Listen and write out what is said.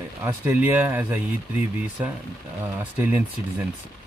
Australia as a E3 visa, Australian citizens.